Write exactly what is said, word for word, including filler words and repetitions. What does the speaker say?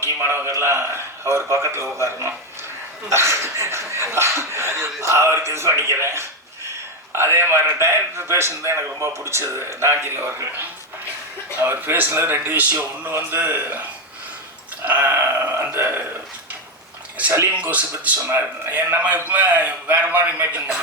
முக்கியமானவங்கெல்லாம் அவர் பக்கத்தில் உட்காரணும், அவருக்கு இது பண்ணிக்கிறேன். அதே மாதிரி டைரக்டர் பேசுனது எனக்கு ரொம்ப பிடிச்சது. நாஞ்சில் அவர்கள் அவர் பேசுனது ரெண்டு விஷயம். ஒன்று வந்து ஆஹ், அந்த சலீம் கோஸை பற்றி சொன்னார். ஏன் நம்ம எப்பவுமே வேறு மாதிரி இமேஜின்.